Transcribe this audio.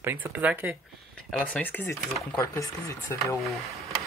Apesar que elas são esquisitas, eu concordo que é esquisito. Você vê o.